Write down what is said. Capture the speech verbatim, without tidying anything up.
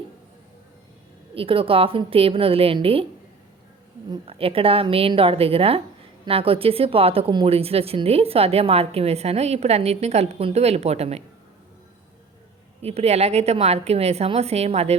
ఇక్కడ ఒక half inch టేప్ని వదిలేయండి. ఎక్కడ మెయిన్ డాట్ దగ్గర నాకు వచ్చేసి పాతకు మూడు ఇంచులు వచ్చింది. సో అదే మార్కింగ్ వేసాను. ఇప్పుడు అన్నిటిని కలుపుకుంటూ వెళ్ళిపోవటమే. ఇప్పుడు ఎలాగైతే మార్కింగ్ వేసామో సేమ్ అదే.